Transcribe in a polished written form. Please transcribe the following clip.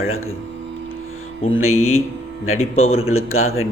அழகு. உன்னை நடிப்பவர்களுக்காக.